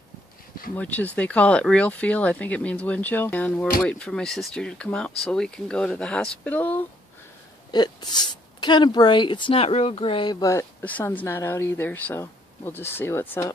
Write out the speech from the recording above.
Which is, they call it RealFeel. I think it means wind chill. And we're waiting for my sister to come out so we can go to the hospital. It's kind of bright. It's not real gray, but the sun's not out either, so we'll just see what's up.